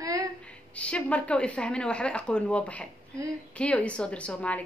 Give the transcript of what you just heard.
Shib marka ifahmina waxba aqooni, waa baxay. Kii oo iisoo diray Soomaaliga.